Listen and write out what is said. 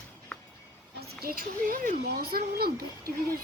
Az geç oluyor ve manzara buradan bok gibi gözüküyor.